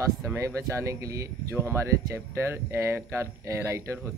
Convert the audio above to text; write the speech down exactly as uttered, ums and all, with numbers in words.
समय बचाने के लिए जो हमारे चैप्टर का राइटर होते।